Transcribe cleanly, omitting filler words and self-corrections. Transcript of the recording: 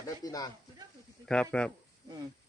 เด้อปีหน้า ครับครับ อืม